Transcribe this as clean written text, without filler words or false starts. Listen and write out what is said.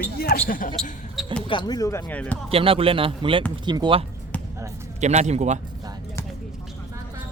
กูกันไม่รู้กันไงเลย เกมหน้ากูเล่นนะ มึงเล่นทีมกูวะ อะไร เกมหน้าทีมกูวะ ได้